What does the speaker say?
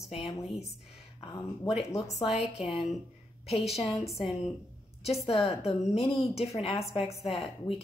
Families, what it looks like and patients and just the many different aspects that we